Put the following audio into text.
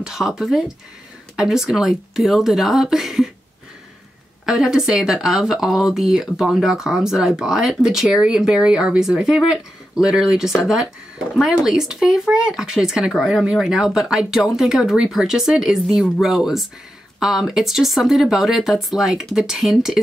Top of it, I'm just gonna like build it up. I would have to say that of all the Balm Dotcoms that I bought, the cherry and berry are obviously my favorite. Literally just said that. My least favorite, actually it's kind of growing on me right now, but I don't think I would repurchase it, is the rose. It's just something about it that's like the tint is